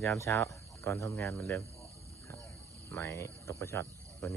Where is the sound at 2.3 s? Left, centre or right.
Centre.